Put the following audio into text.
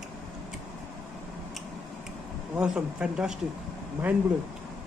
Awesome, fantastic, mind blowing.